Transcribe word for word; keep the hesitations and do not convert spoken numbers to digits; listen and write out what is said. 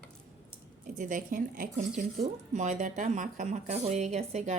এই যে দেখেন, এখন কিন্তু ময়দাটা মাখা মাখা হয়ে গেছে।